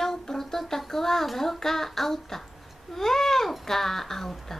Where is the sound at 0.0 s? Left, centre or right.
Centre.